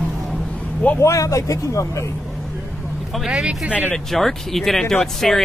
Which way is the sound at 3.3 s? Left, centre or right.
Centre.